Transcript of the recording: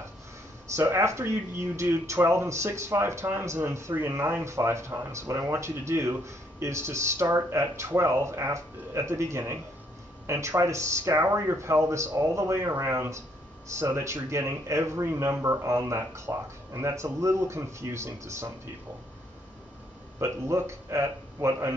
So after you do 12 and 6 5 times and then 3 and 9 5 times, what I want you to do is to start at 12 at the beginning and try to scour your pelvis all the way around so that you're getting every number on that clock. And that's a little confusing to some people. But look at what I'm